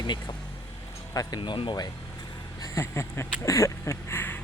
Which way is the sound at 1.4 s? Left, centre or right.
Left.